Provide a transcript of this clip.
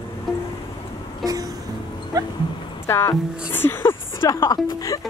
Stop. Stop.